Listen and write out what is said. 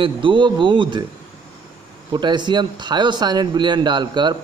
2 बूंद potassium thiocyanate विलयन डालकर।